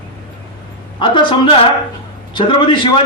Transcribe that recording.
आता समजा छत्रपती शिवाजी.